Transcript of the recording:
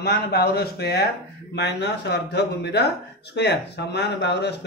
ସମାନ ବାହୁର square minus ଅର୍ଦ୍ଧଭୂମିର square, ସମାନ ବାହୁର।